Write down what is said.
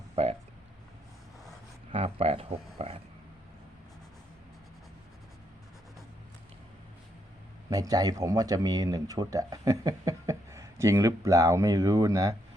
8 58 68ในใจผมว่าจะมีหนึ่งชุดอะ จริงหรือเปล่าไม่รู้นะ